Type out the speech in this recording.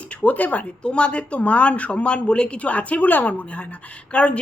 হতে পারে, তোমাদের তো মান সম্মান বলে কিছু আছে বলে আমার মনে হয় না। কারণ।